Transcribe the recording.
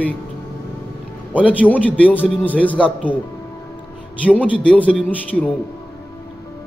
Olha de onde Deus ele nos resgatou, de onde Deus ele nos tirou.